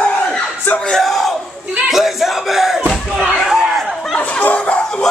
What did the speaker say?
Somebody help! Please help me! Move out of the way!